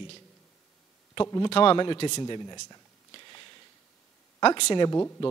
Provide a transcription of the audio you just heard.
Toplumun tamamen ötesinde bir nesne. Aksine bu.